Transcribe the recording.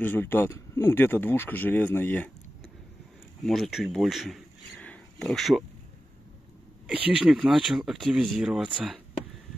Результат. Ну, где-то двушка железная. Может, чуть больше. Так что хищник начал активизироваться.